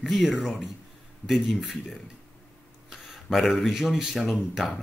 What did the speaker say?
gli errori degli infedeli. Ma le religioni si allontanano.